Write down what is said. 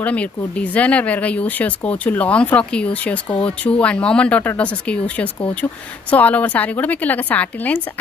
కూడా మీకు designer వేర్గా use చేసుకోవచ్చు, లాంగ్ ఫ్రాక్కి యూస్ చేసుకోవచ్చు and mom and daughter డ్రెస్సెస్కి use చేసుకోవచ్చు. So all over sari కూడా మీకు ఇలాగ సాటిన్ లైన్స్.